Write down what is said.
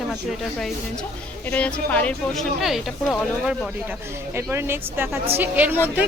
মাত্র এটার price range. এটা যাচ্ছে পাড়ের পোর্শনটা, এটা পুরো অল ওভার বডিটা। এরপরে নেক্সট দেখাচ্ছি, এর মধ্যে।